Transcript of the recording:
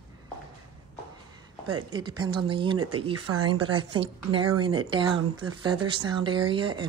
But it depends on the unit that you find. But I think narrowing it down, the Feathersound area